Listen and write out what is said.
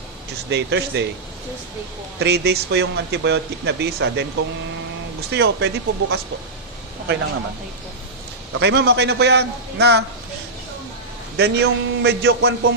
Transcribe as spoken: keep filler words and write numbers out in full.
Tuesday, Thursday. Tuesday po. Three days po yung antibiotic na bisa. Then kung gusto nyo, pwede po bukas po. Okay lang naman. Okay po. Okay ma'am, okay na po yan. Na. Then yung medyo kwan po.